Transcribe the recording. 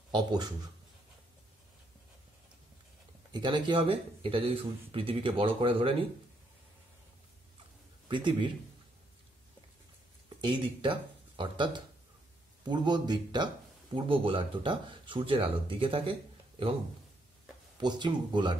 অপসূর। এখানে কি হবে, এটা যদি পৃথিবীকে বড় করে ধরে নিই, পৃথিবীর এই দিকটা অর্থাৎ পূর্ব দিকটা, পূর্ব গোলার্ধটা সূর্যের আলোর দিকে থাকে এবং পশ্চিম গোলার্ধ।